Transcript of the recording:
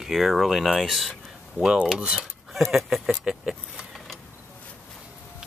Here, really nice welds.